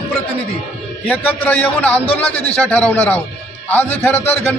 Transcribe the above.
प्रतिनिधी एकत्र येऊन आंदोलनाची दिशा ठरवणार आहोत. आज खरं तर.